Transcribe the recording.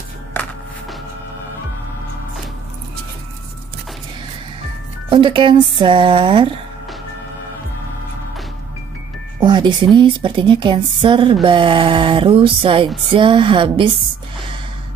Untuk Cancer, wah, di sini sepertinya Cancer baru saja habis.